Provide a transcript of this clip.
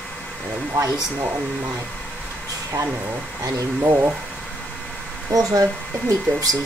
Why he's not on my channel anymore. Also, if Meatbill sees